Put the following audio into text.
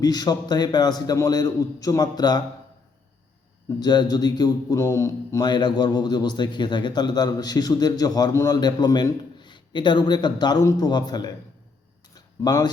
20 সপ্তাহে প্যারাসিটামলের উচ্চ মাত্রা যদি কেউ কোনো মায়েরা গর্ভবতী অবস্থায় খেয়ে থাকে, তাহলে তার শিশুদের যে হরমোনাল ডেভেলপমেন্ট, এটার উপরে একটা দারুণ প্রভাব ফেলে। বাংলাদেশ।